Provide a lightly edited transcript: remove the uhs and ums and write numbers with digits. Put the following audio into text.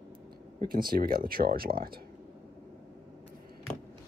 We can see we got the charge light.